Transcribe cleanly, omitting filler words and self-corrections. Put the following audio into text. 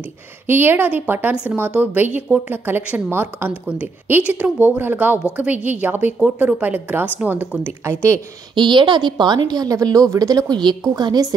ఈ ఏడాది పఠాన్ సినిమాతో 1000 కోట్ల కలెక్షన్ మార్క్ అందుకుంది. ఈ చిత్రం ఓవరాల్ గా 1050 కోట్ల రూపాయల గ్రాస్ ను అందుకుంది. అయితే ఈ ఏడాది పాన్ ఇండియా లెవెల్లో విడుదలకు ఎక్కువగానే.